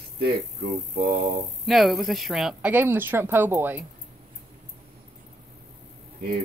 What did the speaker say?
Stick, goofball. No, it was a shrimp. I gave him the shrimp po' boy. Here.